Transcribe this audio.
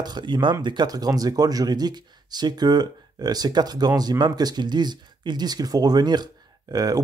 Imams des quatre grandes écoles juridiques, c'est que ces quatre grands imams, qu'est-ce qu'ils disent? Ils disent qu'il faut revenir.